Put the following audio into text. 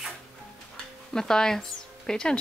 Matthias, pay attention.